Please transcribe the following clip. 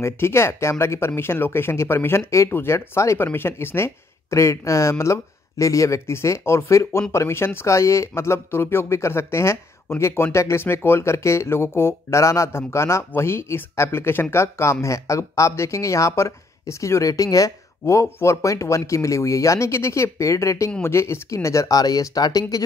ठीक है, कैमरा की परमिशन, लोकेशन की permission, A to Z सारी परमिशन इसने क्रिएट मतलब ले लिया व्यक्ति से। और फिर उन परमिशंस का ये मतलब दुरुपयोग भी कर सकते हैं, उनके कॉन्टैक्ट लिस्ट में कॉल करके लोगों को डराना धमकाना, वही इस एप्लीकेशन का काम है। अब आप देखेंगे यहाँ पर इसकी जो रेटिंग है वो 4.1 की मिली हुई है, यानी कि देखिए पेड रेटिंग मुझे इसकी नज़र आ रही है। स्टार्टिंग की जो